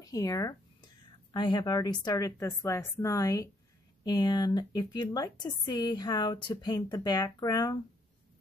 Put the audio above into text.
Here, I have already started this last night, and if you'd like to see how to paint the background,